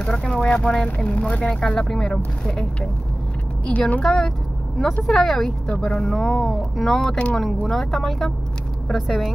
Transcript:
Yo creo que me voy a poner el mismo que tiene Carla primero, que es este. Y yo nunca había visto, no sé si lo había visto, pero no tengo ninguno de esta marca. Pero se ven.